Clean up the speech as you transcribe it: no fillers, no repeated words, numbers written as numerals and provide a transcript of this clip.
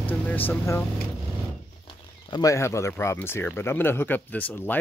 In there somehow. I might have other problems here, but I'm going to hook up this